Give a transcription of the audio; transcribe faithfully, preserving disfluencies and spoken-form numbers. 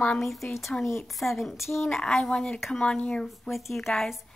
Mommy three twenty-eight seventeen. I wanted to come on here with you guys.